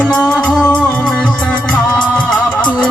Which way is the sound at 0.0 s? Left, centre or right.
Centre.